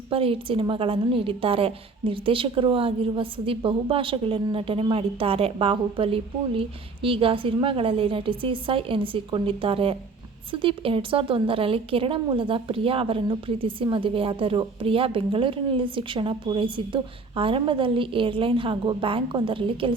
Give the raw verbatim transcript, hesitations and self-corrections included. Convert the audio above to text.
Super hit ಸಿನಿಮಾಗಳನ್ನು ನೀಡಿದ್ದಾರೆ. ನಿರ್ದೇಶಕರೂ ಆಗಿರುವ ಸುದೀಪ್ ಬಹುಭಾಷೆಗಳಲ್ಲೂ ನಟನೆ ಮಾಡಿದ್ದಾರೆ. ಬಾಹುಬಲಿ, ಕೂಲಿ ಹೀಗೆ ಸಿನಿಮಾಗಳಲ್ಲಿ ನಟಿಸಿ ಸೈ ಎನಿಸಿಕೊಂಡಿದ್ದಾರೆ. ಸುದೀಪ್ ಎರಡು ಸಾವಿರದ ಒಂದರಲ್ಲಿ ಕೇರಳ ಮೂಲದ ಪ್ರಿಯಾ ಅವರನ್ನು ಪ್ರೀತಿಸಿ ಮದುವೆಯಾದರು. ಪ್ರಿಯಾ ಬೆಂಗಳೂರಿನಲ್ಲಿ ಶಿಕ್ಷಣ ಪೂರೈಸಿದ್ದು, ಆರಂಭದಲ್ಲಿ ಏರ್ಲೈನ್ ಹಾಗೂ ಬ್ಯಾಂಕ್ ಒಂದರಲ್ಲಿ ಕೆಲಸ.